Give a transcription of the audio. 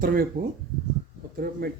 ఉత్తరం వైపు మెట్టు.